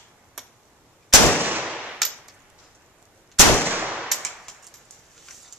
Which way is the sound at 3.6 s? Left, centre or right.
Right.